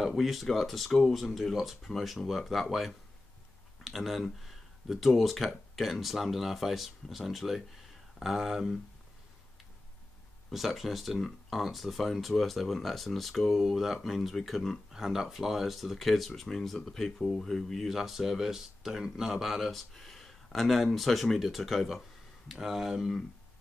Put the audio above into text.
We used to go out to schools and do lots of promotional work that way, and then the doors kept getting slammed in our face, essentially. Receptionists didn't answer the phone to us, they wouldn't let us in the school. That means we couldn't hand out flyers to the kids, which means that the people who use our service don't know about us. And then social media took over.